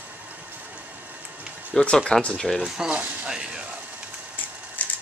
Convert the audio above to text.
You look so concentrated.